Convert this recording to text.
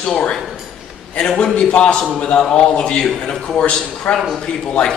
Story. And it wouldn't be possible without all of you. And of course, incredible people like